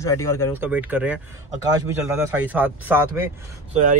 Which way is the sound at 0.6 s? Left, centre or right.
Centre.